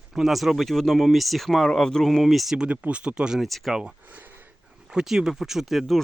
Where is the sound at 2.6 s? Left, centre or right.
Right.